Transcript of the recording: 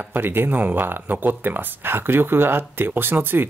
っぱりデノンは残ってます。迫力があって押しの強い。